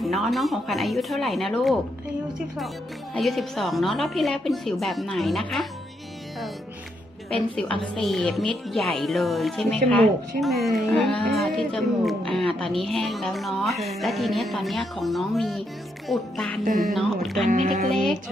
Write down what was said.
เนาะน้องของขวัญอายุเท่าไหร่นะลูก อายุ12 อายุ 12เนาะรอบที่แล้วเป็นสิวแบบไหนนะคะ เป็นสิวอักเสบเม็ดใหญ่เลยใช่ไหมคะ จมูกใช่ไหม ที่จมูกตอนนี้แห้งแล้วเนาะและทีนี้ตอนนี้ของน้องมีอุดตันเนาะอุดตันเม็ดเล็ก